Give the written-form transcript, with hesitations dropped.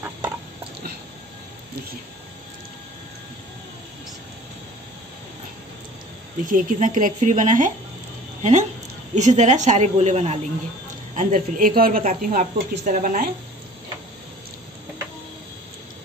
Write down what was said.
देखिए देखिए कितना क्रैक फ्री बना है, है ना। इसी तरह सारे गोले बना लेंगे अंदर। फिर एक और बताती हूँ आपको किस तरह बनाएं।